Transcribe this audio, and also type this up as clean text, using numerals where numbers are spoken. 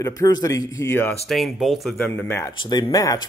It appears that he stained both of them to match. So they match.